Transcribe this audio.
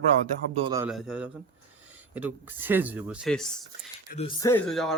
পৰা আহোঁতে শব্দ ওলাই ওলাই আছে, চাওকচোন। এইটো চেচ হৈ যাব, চেচ। এইটো চেচ হৈ যাব।